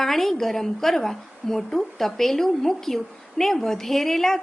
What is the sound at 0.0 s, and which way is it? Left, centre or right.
A woman's voice, centre.